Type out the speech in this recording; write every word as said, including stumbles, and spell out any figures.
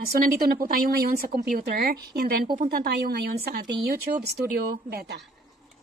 So nandito na po tayo ngayon sa computer and then pupunta tayo ngayon sa ating YouTube Studio Beta.